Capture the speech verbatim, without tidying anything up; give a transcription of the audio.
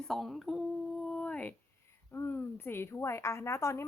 สองถ้วย อืมสี่ถ้วยอะนะตอนนี้